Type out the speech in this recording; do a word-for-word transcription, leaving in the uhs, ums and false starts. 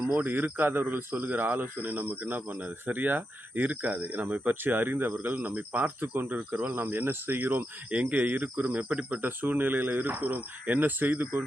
நம்மோடு இருக்காதவர்கள் சொல்லுகிற ஆலோசனை நமக்கு என்ன பண்ணாது? சரியா இருக்காது. நம்மை பற்றி அறிந்தவர்கள், நம்மை பார்த்து கொண்டிருக்கிறவர்கள், நாம் என்ன செய்கிறோம், எங்கே இருக்கிறோம், எப்படிப்பட்ட சூழ்நிலையில இருக்கிறோம், என்ன செய்து கொண்டு.